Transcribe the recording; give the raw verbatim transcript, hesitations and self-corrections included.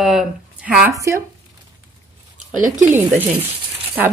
Ráfia. Olha que linda, gente. Tá?